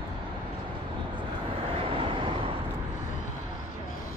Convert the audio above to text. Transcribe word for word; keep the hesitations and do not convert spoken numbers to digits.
(no speech)